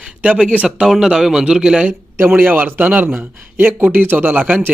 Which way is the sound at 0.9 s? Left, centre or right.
Centre.